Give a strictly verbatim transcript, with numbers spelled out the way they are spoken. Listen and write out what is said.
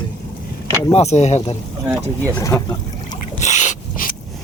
মাছ হের ধারে। হ্যাঁ, ঠিকই আছে।